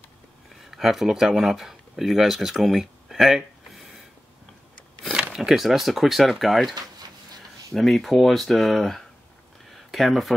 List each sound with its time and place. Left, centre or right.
0.6 s speech: centre
5.3 s speech: centre
6.7 s a sound: right
7.7 s speech: centre